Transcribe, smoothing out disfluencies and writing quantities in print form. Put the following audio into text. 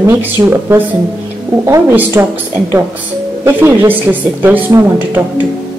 Makes you a person who always talks and talks. They feel restless if there is no one to talk to.